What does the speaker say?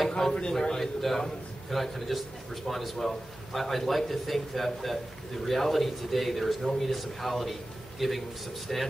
Confident are you the province? Can I just respond as well? I'd like to think that the reality today, there is no municipality giving substantial